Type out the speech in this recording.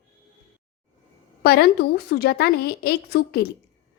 परंतु सुजाताने एक चूक केली.